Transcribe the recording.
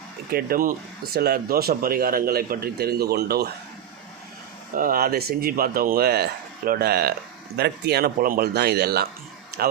கேட்டும் சில தோஷ பரிகாரங்களை பற்றி தெரிந்து கொண்டும் அதை செஞ்சு பார்த்தவங்களோட விரக்தியான புலம்பல் தான் இதெல்லாம்.